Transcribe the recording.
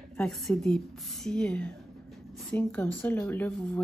Fait que c'est des petits signes comme ça. Là, vous voyez.